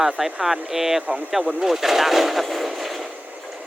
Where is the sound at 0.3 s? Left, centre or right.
Centre.